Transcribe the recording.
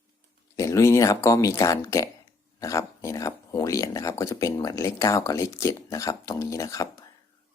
เหรียญรุ่นนี้นะครับก็มีการแกะนะครับนี่นะครับหูเหรียญนะครับ ก็จะเป็นเหมือนเลข 9 กับเลข 7 นะครับ ตรงนี้นะครับ